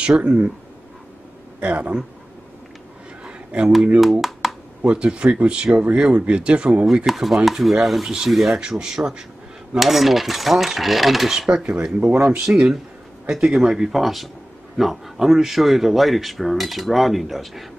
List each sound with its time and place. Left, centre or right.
0.2 s speech: right
1.6 s speech: right
3.3 s a sound: centre
4.0 s speech: centre
4.8 s speech: right
7.1 s speech: centre
8.5 s speech: centre
9.8 s speech: centre
11.6 s speech: right
12.4 s speech: centre